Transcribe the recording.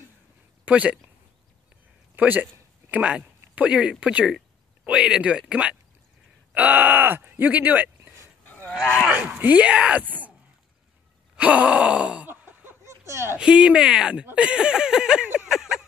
Push it. Push it. Come on. Put your weight into it. Come on. You can do it. Yes! Oh! He-Man!